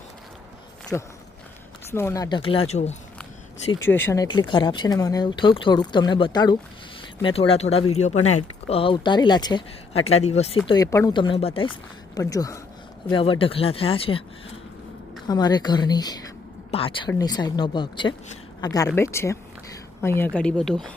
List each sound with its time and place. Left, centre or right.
0.9 s speech: centre; by 2.9 s left
3.7 s speech: centre; by 10.6 s left
10.7 s speech: centre
15.3 s speech: centre